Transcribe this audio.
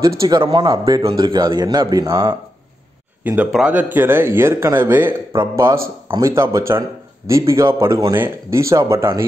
அதிர்ச்சிகரமான அப்டேட் வந்திருக்கு. அது என்ன அப்படின்னா, இந்த ப்ராஜெக்ட் கீழே ஏற்கனவே பிரபாஸ், அமிதாப் பச்சன், தீபிகா படுகோனே, திஷா பட்டானி